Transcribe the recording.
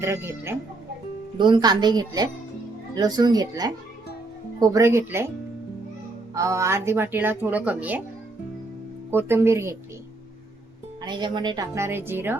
अद्रक घेतले, 2 कांदे घेतले, लसूण घेतलाय, खोबरं घेतलंय, अर्धी वाटीला थोडं कमी आहे, कोथिंबीर घेतली आणि याच्यामध्ये टाकणार आहे जिरं.